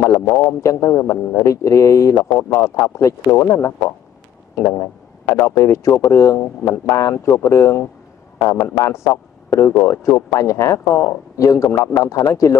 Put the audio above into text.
មកល្មមអញ្ចឹងទៅ វាមិនរីករាយរហូតដល់ថាភ្លេចខ្លួនណាបង ហ្នឹងហើយ។ ហើយដល់ពេលវាជួបរឿងមិនបាន ជួបរឿងមិនបានសុខ ឬក៏ជួបបញ្ហា ក៏យើងកំណត់ដឹងថាហ្នឹងជា